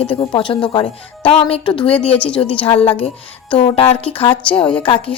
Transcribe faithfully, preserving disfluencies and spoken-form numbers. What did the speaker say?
খেতে খুব পছন্দ করে। তাও আমি একটু ধুয়ে দিয়েছি যদি ঝাল লাগে। তো ওটা আর কি খাচ্ছে ওই যে কাকি।